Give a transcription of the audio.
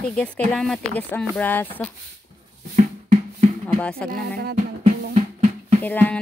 Tigas, kailangan matigas ang braso. Mabasag naman. Kailangan.